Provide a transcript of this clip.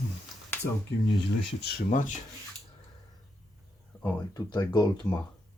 Całkiem nieźle się trzymać. O, i tutaj Gold ma.